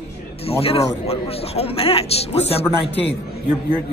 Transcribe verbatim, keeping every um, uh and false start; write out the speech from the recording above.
On the road. What was the home match? What's December nineteenth. You're, you're,